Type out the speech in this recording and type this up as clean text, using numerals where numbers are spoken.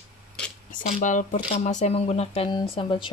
Sambal pertama saya menggunakan sambal.